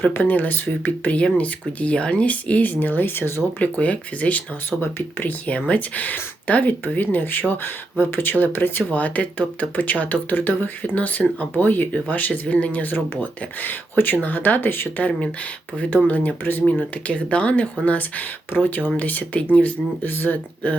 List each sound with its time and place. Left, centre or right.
0.0 s speech: left
3.6 s speech: left
4.8 s speech: left
5.5 s speech: left
8.8 s speech: left
16.0 s speech: left
17.1 s speech: left